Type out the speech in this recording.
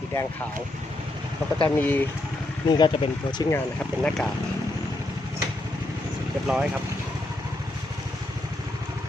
สีแดงขาว แล้วก็จะมี นี่ก็จะเป็นตัวชิ้นงานนะครับ เป็นหน้ากาก เรียบร้อยครับ